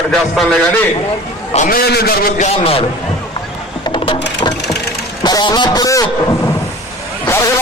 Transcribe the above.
చేస్తానులే కానీ అన్నయ్యని జరుగుద్దా అన్నాడు. మరి అన్నప్పుడు.